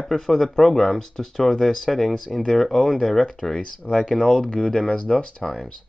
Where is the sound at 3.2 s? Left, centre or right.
Centre.